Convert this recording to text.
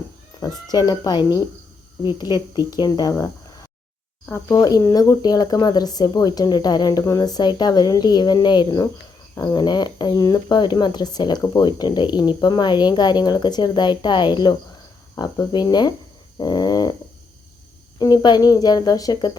First തന്നെ പനി വീട്ടിലെത്തിക്കുണ്ടാവുക. അപ്പോൾ ഇന്ന് കുട്ടികളൊക്കെ മദ്രസയിൽ പോയിട്ടുണ്ട് കേട്ടോ. 2-3 ദിവസമായിട്ട് അവരും ലീവ് തന്നെയായിരുന്നു. അങ്ങനെ ഇന്നിപ്പോൾ അവർ മദ്രസയിലൊക്കെ പോയിട്ടുണ്ട്. ഇനിയിപ്പോൾ മഴയും കാര്യങ്ങളൊക്കെ ചെറുതായിട്ടായല്ലോ. അപ്പോൾ പിന്നെ ഇനി പനിയും ജലദോഷമൊക്കെ.